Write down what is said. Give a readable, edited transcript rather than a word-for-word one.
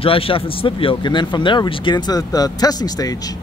Driveshaft and slip yoke. And then from there, we just get into the testing stage.